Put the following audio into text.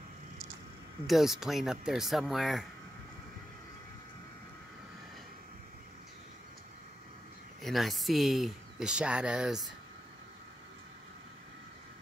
Ghost plane up there somewhere. And I see the shadows.